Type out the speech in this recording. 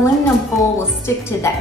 Aluminum foil will stick to that